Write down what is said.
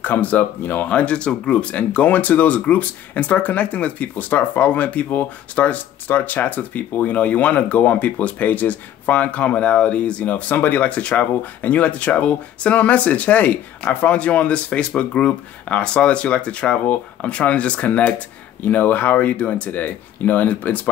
Comes up, you know, hundreds of groups, and go into those groups and start connecting with people, start following people, start chats with people. You know, you want to go on people's pages, find commonalities. You know, if somebody likes to travel and you like to travel, send them a message. Hey, I found you on this Facebook group. I saw that you like to travel. I'm trying to just connect. You know, how are you doing today? You know, and it's